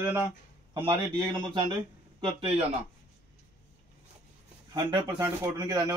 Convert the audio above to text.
जाना, हमारे DA number send करते जाना। 100% कॉटन के रहने।